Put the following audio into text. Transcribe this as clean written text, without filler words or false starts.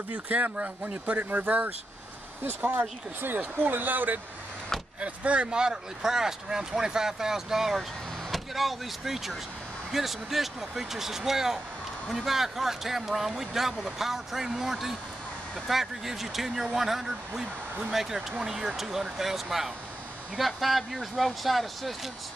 View camera when you put it in reverse. This car, as you can see, is fully loaded and it's very moderately priced, around $25,000. You get all these features. You get some additional features as well. When you buy a car at Tameron, we double the powertrain warranty. The factory gives you 10-year 100. We make it a 20-year 200,000 mile. You got 5 years roadside assistance.